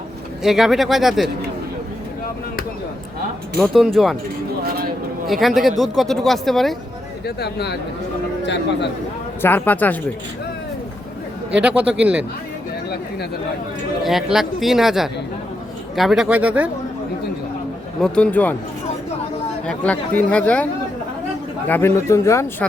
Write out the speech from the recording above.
এই গাভীটা কয় দাঁতের? নতুন জোয়ান। এখান থেকে দুধ কতটুকু আসতে পারে? এটাতে আপনার আসবে 4-5 আসবে। 4-5 আসবে। এটা কত কিনলেন? 1,03,000 ভাই। 1,03,000। গাভীটা কয় দাঁতের? নতুন জোয়ান। নতুন জোয়ান। 1,03,000, গাভীর নতুন জোয়ান।